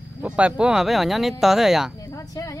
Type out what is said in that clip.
Bố bài bố mà bây giờ nhớ nít to thế à?